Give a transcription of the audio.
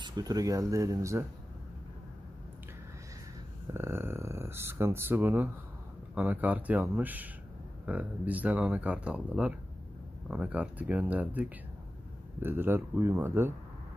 Scooter'ı geldi elimize. Sıkıntısı bunu anakartı yanmış. Bizden anakart aldılar. Anakartı gönderdik. Dediler uyumadı.